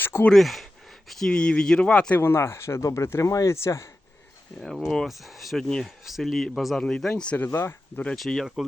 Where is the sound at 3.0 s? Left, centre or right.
Left.